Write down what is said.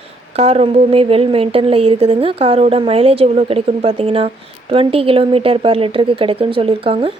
Car ரொம்பவுமே well மெயின்டெனில் இருக்குதுங்க. காரோட மைலேஜ் எவ்வளோ கிடைக்கும்னு பார்த்தீங்கன்னா 20 கிலோமீட்டர் பர் லிட்டருக்கு கிடைக்கும்னு சொல்லியிருக்காங்க.